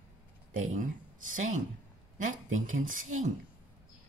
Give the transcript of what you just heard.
Thing, sing. That thing can sing.